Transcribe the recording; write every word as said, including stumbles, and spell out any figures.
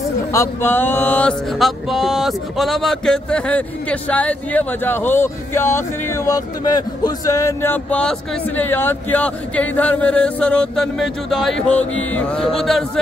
अब्बास अब्बास। उलमा कहते हैं कि शायद ये वजह हो कि आखिरी वक्त में हुसैन ने अब्बास को इसलिए याद किया कि इधर मेरे सरोतन में जुदाई होगी, उधर से।